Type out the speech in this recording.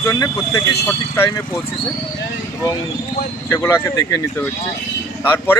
জন্য প্রত্যেকেই সঠিক টাইমে পৌঁছেছে এবং সেগুলোকে দেখে নিতে হচ্ছে। তারপরে।